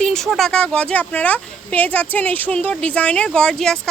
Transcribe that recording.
300 টাকা গজে আপনারা পেয়ে যাচ্ছেন এই সুন্দর ডিজাইনের গর্জিয়াস।